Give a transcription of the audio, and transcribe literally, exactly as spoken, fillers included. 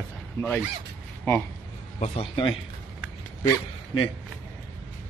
I'm not lying. Ha, basah. Tengok ni. Wait, ni.